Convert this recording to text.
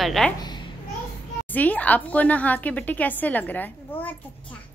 कर रहा है। जी आपको नहा के बेटे कैसे लग रहा है? बहुत अच्छा।